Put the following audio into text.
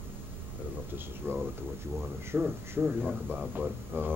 I don't know if this is relevant to what you want to Sure, talk about, but.